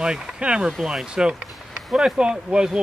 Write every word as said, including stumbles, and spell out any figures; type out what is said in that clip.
My camera blind. So what I thought was, well,